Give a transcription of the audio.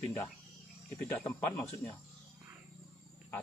Dipindah tempat maksudnya.